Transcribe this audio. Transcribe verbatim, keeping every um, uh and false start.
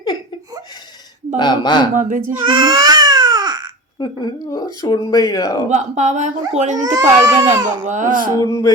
বাবা মা। ঘুমাবে যে শোনো। ও শুনবেই না। বা- বাবা এখন কোলে নিতে পারবে না বাবা। শুনবে।